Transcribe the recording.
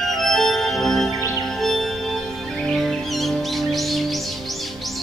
(no speech)